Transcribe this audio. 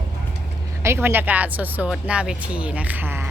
อันนี้คือบรรยากาศสดๆ หน้าเวทีนะคะ